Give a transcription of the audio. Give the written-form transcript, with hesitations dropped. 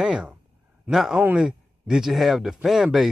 Damn. Not only did you have the fan base.